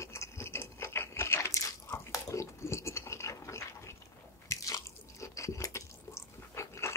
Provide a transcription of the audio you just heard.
(no speech)